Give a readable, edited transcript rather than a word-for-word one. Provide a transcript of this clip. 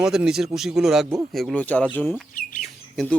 আমাদের নিচের কুশিগুলো রাখবো এগুলো চারার জন্য, কিন্তু।